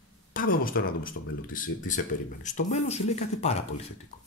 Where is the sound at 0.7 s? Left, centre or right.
Left.